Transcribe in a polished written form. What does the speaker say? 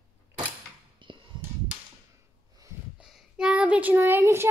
Ja wiecie, no ja nie chciałam.